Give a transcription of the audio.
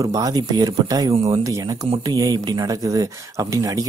ஒரு பாதிப்பு ஏற்பட்டால் இவங்க வந்து எனக்கு மட்டும் ஏன் இப்படி நடக்குது அப்படின்னு அடிக்கடி.